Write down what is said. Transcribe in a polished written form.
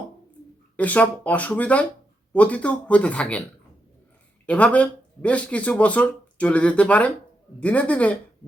এসব অসুবিধায় পতিত হতে থাকেন। এভাবে বেশ কিছু বছর চলে যেতে পারে। দিনে দিনে।